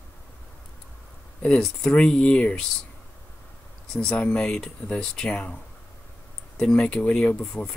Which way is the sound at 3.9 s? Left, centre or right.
Centre.